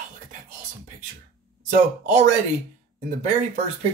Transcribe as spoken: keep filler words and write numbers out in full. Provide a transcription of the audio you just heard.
Oh, look at that awesome picture. So already in the very first picture,